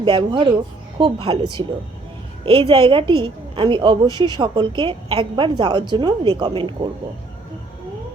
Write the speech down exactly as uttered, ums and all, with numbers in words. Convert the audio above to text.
ব্যবহারও খুব ভালো ছিল। এই জায়গাটি আমি অবশ্যই সকলকে একবার যাওয়ার জন্য রেকমেন্ড করব।